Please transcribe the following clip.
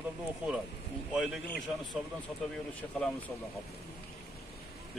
Odamlar o'qiveradi. U oyligini o'shani hisobidan sotadigan ruchka qalamini hisobidan qoplaydi.